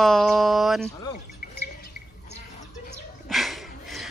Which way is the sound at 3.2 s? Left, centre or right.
Centre.